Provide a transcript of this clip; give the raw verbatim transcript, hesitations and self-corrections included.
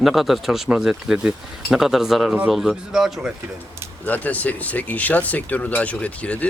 Ne kadar çalışmanızı etkiledi? Ne kadar zararınız oldu? Bizi daha çok etkiledi. Zaten se- se- inşaat sektörünü daha çok etkiledi.